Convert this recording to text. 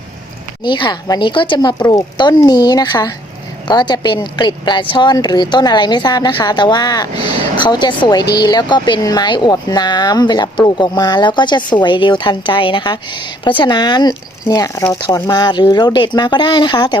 นี่ค่ะ วันนี้ก็จะมาปลูกต้นนี้นะคะ ก็จะเป็นกริดปลาช่อนหรือต้นอะไรไม่ทราบนะคะ แต่ว่าเขาจะสวยดีแล้วก็เป็นไม้อวบน้ำเวลาปลูกออกมาแล้วก็จะสวยเร็วทันใจนะคะ เพราะฉะนั้นเนี่ยเราถอนมาหรือเราเด็ดมาก็ได้นะคะแต่